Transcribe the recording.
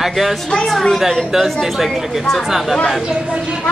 I guess it's true that it does taste like chicken, so it's not that bad.